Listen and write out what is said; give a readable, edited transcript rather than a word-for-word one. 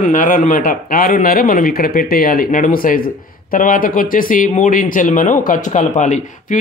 అనమాట. 6.5 మనం ఇక్కడ పెట్టేయాలి నడుము సైజు. తర్వాతకు వచ్చేసి 3 ఇంచులు మనం ఖర్చు కలపాలి.